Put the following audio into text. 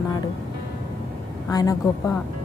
ఉన్నాడు. ఆయన గొప్ప.